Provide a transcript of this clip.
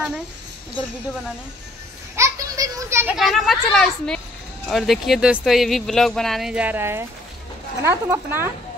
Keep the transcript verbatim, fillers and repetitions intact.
इधर वीडियो बनाने। ए, तुम भी मुझे गाना मत चलाओ इसमें। और देखिए दोस्तों, ये भी ब्लॉग बनाने जा रहा है। बना तुम अपना।